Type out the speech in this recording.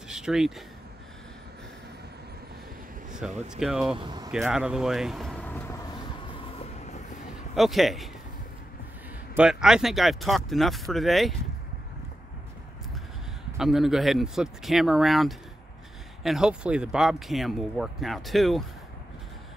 The street. So let's go, get out of the way. Okay, but I think I've talked enough for today. I'm going to go ahead and flip the camera around, and hopefully the Bobcam will work now too.